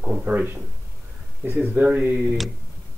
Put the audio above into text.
Comparison. This is very